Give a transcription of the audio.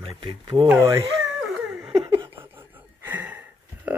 My big boy.